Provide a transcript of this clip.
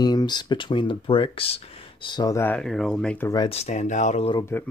Between the bricks so that, you know, make the red stand out a little bit.